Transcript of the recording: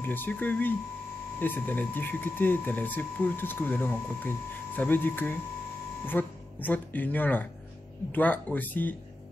Bien sûr que oui. Et c'est dans les difficultés, dans les épreuves, tout ce que vous allez rencontrer. Ça veut dire que votre union là doit aussi.